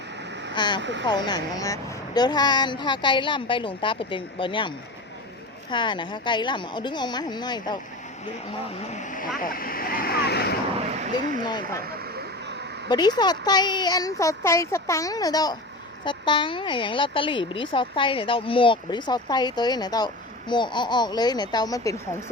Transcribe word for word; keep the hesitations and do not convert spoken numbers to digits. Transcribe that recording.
อ่าคุกเข่าหนังออกมา เดี๋ยวทานถ้าไก่ล่ำไปหลวงตาไปเป๋นบ่ย่ำ ผ้านะ ถ้าไก่ล่ำ เอาดึงออกมาแหมหน่อยเต้า ดึงออกมาแหมหน่อย เอาเต้า ดึงแหมหน่อยเต้า บ่ดีสอดใส่อันสอดใส่สตังค์นะเต้า สตังค์อะหยังลอตเตอรี่ บ่ดีสอดใส่เนี่ยเต้า หมวกบ่ดีสอดใส่ตวยนะเต้า หมวกเอาออกเลยเนี่ยเต้า มันเป๋นของ